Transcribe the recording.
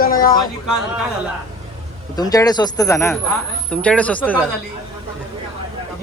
भाजी काय झाला? तुमच्याकडे स्वस्तच आहे ना? तुमच्याकडे स्वस्तच आहे. झाली.